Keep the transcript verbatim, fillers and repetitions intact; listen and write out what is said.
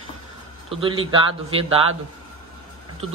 Tudo ligado, vedado. Tudo.